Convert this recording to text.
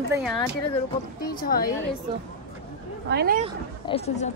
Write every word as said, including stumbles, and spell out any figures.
अन्त यहाँतिर कति छ है यस्तो होइन, यस्तो।